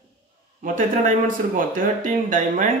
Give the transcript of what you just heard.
மொத்தம் எத்தனை டைமண்ட்ஸ் இருக்கும்? 13 டைமண்ட்.